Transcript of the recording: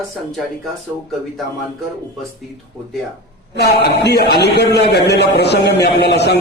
संचालिका सौ कविता मानकर उपस्थित होत्या. अगदी अलीकडला घडलेला प्रसंग मी आपल्याला सांगतो.